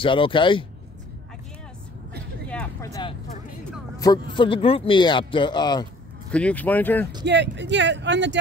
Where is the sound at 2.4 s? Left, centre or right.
Centre.